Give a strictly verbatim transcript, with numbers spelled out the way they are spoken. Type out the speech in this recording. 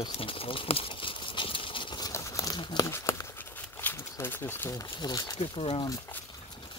Distance open. Looks like just a little skip around.